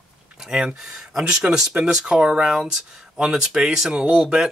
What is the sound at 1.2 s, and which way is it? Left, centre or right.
Speech, right.